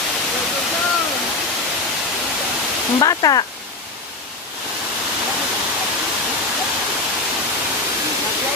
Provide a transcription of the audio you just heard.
Ang bata.